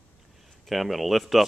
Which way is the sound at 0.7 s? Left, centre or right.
Centre.